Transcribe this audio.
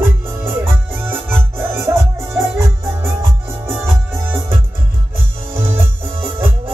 Esa.